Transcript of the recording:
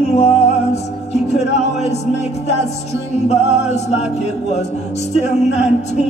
Was, he could always make that string buzz like it was still 19.